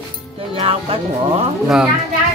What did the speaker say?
Cái dao cái thỏ. Vâng.